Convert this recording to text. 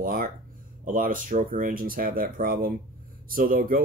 Block. A lot of stroker engines have that problem. So they'll go